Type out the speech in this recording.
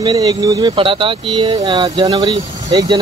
मैंने एक न्यूज़ में पढ़ा था कि ये 1 जनवरी।